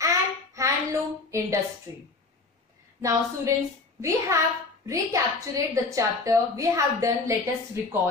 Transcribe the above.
and handloom industry. Now students, we have recapitulated the chapter we have done. Let us recall.